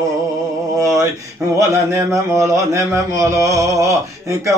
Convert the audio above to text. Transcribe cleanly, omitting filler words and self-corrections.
Wala neme molo neme molo.